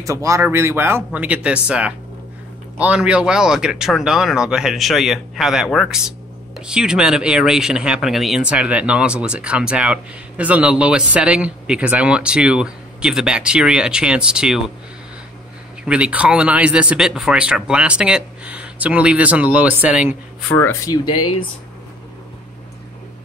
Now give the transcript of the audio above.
The water really well. Let me get this on real well. I'll get it turned on and I'll go ahead and show you how that works. A huge amount of aeration happening on the inside of that nozzle as it comes out. This is on the lowest setting because I want to give the bacteria a chance to really colonize this a bit before I start blasting it. So I'm going to leave this on the lowest setting for a few days.